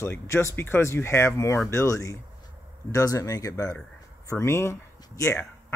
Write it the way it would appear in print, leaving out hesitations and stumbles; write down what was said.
Like, just because you have more ability doesn't make it better. For me, yeah,